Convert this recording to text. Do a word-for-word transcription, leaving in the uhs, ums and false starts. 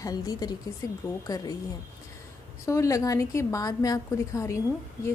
Healthy तरीके से grow कर रही है। सो, लगाने के बाद मैं आपको दिखा रही हूँ ये।